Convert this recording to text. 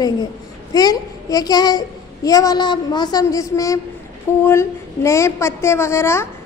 फिर ये क्या है, ये वाला मौसम जिसमें फूल, नए पत्ते वगैरह।